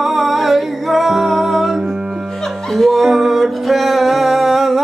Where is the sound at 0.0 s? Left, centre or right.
Centre.